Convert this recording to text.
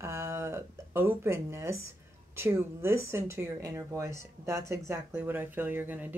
openness to listen to your inner voice, that's exactly what I feel you're going to do.